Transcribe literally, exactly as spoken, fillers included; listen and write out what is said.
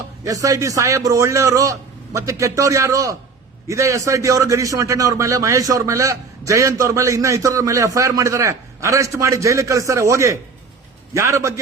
S I T ಸಾಹೇಬ್ರು ಒಳ್ಳೆಯವರು ಮತ್ತೆ ಕೆಟ್ಟವ್ರು ಯಾರು? ಇದೇ S I T ಅವರು ಗಿರೀಶ್ ಮಟ್ಟಣ್ಣವರ್ ಅವ್ರ ಮೇಲೆ, ಮಹೇಶ್ ಅವ್ರ ಮೇಲೆ, ಜಯಂತ್ ಅವ್ರ ಮೇಲೆ, ಇನ್ನ ಇತರರ ಮೇಲೆ F I R ಮಾಡಿದ್ದಾರೆ. ಅರೆಸ್ಟ್ ಮಾಡಿ ಜೈಲಿಗೆ ಕಳಿಸ್ತಾರೆ ಹೋಗಿ. ಯಾರ ಬಗ್ಗೆ?